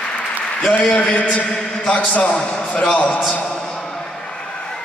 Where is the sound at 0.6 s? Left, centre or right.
Left.